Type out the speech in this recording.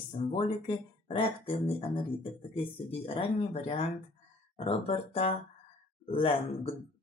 Символіки, реактивний аналітик, такий собі ранній варіант Роберта.